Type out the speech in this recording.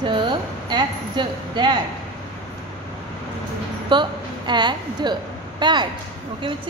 D A D, dad. P A D, pad. Okay بچے۔